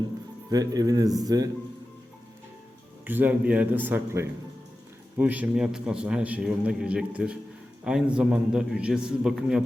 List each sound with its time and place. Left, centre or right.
0.5 s a man's voice: centre
3.1 s a man's voice: centre